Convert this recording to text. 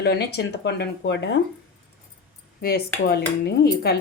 లోనే చింతపండును కూడా వేసుకోవాలండి. ఈ.